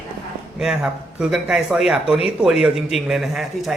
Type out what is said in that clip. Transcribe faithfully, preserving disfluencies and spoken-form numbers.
เนี่ยครับ คือกรรไกรซอยหยาบตัวนี้ตัวเดียวจริง ๆ เลยนะฮะที่ใช้